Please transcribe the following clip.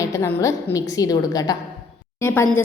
നമ്മൾ മിക്സ് ചെയ്ത് കൊടുക്കുക കേട്ടോ. പിന്നെ.